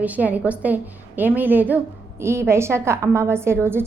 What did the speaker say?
విషయానికి వస్తే ఏమీ లేదు. ఈ వైశాఖ అమావాస్య రోజు.